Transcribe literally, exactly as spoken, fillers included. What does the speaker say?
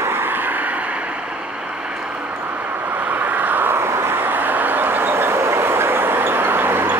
(no speech)